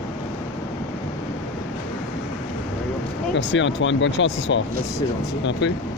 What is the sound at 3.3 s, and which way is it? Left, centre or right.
Speech, left.